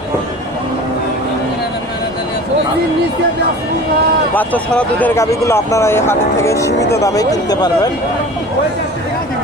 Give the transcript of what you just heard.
বাচ্চা ছাড়া দুধের গাভীগুলো আপনারা এই হাট থেকে সীমিত দামে কিনতে পারবেন।